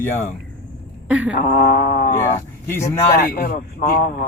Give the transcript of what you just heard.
Young. Oh, Yeah, he's not just that little small.